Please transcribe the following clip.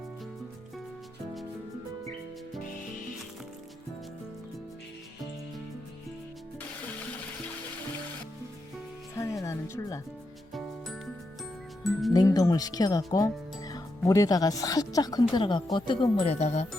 산에 나는 춘란. 냉동을 시켜갖고 물에다가 살짝 흔들어갖고 뜨거운 물에다가.